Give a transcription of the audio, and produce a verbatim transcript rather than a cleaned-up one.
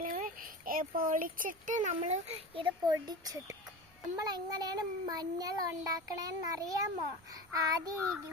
പൊളിച്ചിട്ട് നമ്മൾ ഇത് പൊടിച്ചെടുക്കും. നമ്മൾ എങ്ങനെയാണ് മഞ്ഞൾ ഉണ്ടാക്കണേന്നറിയാമോ? ആദ്യം ഈ.